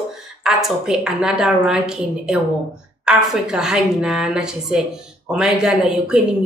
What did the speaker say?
Atop another ranking ɛwɔ Africa ha nyinaa, na kyerɛ sɛ ɔman Ghana yɛkɔ anim.